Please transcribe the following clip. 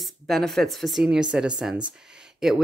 Benefits for senior citizens. It